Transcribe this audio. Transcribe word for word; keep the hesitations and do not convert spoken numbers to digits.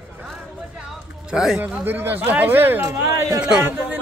তাই? দেরিতে আসলে হবে।